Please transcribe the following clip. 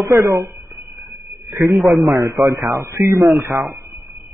ไม่ดอก ถึงวันใหม่ตอนเช้า 4 โมงเช้า